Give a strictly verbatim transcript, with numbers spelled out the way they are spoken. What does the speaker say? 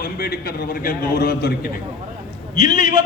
ಅಂಬೇಡ್ಕರ್ ಅವರಿಗೆ ಗೌರವ ದೊರಕಿದೆ. ಇಲ್ಲಿ ಇವತ್ತು.